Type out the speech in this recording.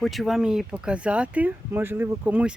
Хочу вам її показати, можливо, комусь.